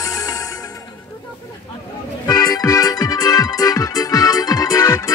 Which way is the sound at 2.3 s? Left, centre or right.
Left.